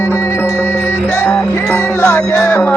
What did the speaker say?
देखी लगे।